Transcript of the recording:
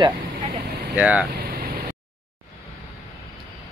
Ada. Ya.